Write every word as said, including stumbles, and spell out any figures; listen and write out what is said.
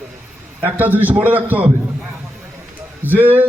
একটা জিনিস মনে রাখতে হবে যে।